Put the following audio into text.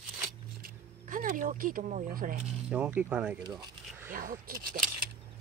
かなり大きいと思うよ、それ。いや、大きくはないけど。いや、大きいって。